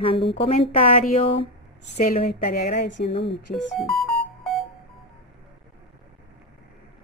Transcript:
Dejando un comentario, se los estaré agradeciendo muchísimo.